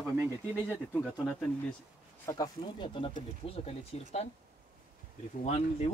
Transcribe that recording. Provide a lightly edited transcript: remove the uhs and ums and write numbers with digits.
Rehefa miainga aty ilay izy dia tonga ato anatin'ilay sakafon'omby, ato anatin'ilay bozaka ilay tsirin-tany. Rehefa hohanin'ilay.